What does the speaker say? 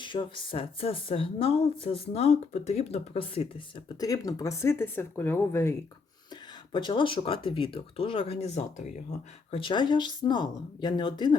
Що все, це сигнал, це знак, потрібно проситися в кольоровий рік. Почала шукати відео, хто ж організатор його. Хоча я ж знала, я не один.